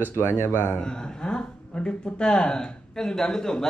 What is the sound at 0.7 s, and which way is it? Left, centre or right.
A man's voice, centre.